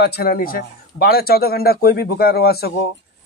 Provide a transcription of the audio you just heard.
छेना नी छे। 12-14 घंटा कोई भी भूखा रवा सको।